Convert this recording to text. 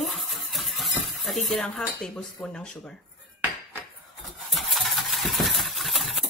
Natitirang half tablespoon ng sugar.